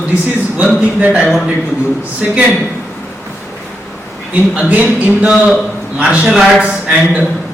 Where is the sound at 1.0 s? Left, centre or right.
Right.